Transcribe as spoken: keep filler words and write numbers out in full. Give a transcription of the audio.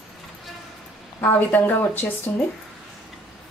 ఆ విధంగా వచ్చేస్తుంది.